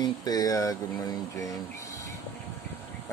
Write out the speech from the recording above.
Thea. Good morning, James.